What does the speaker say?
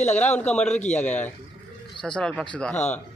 लग रहा है उनका मर्डर किया गया है ससुराल पक्ष द्वारा। हाँ।